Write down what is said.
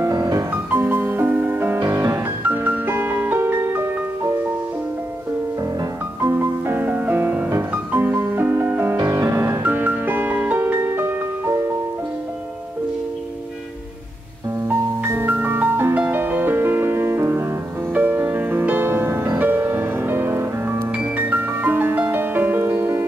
(no speech)